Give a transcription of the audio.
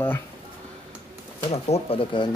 Rất là tốt và được.